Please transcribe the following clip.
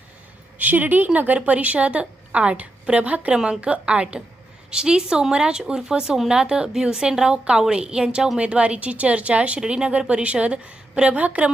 शिर्डी नगर परिषद 8, प्रभाग क्रमांक 8, श्री सोमराज उर्फ सोमनाथ भिवसेनराव कावळे यांच्या उमेदवारीची चर्चा शिर्डी नगर परिषद प्रभाग क्रमांक.